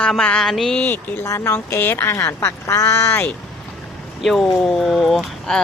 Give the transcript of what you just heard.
มานี่กินร้านน้องเกตอาหารปักใต้ อยู่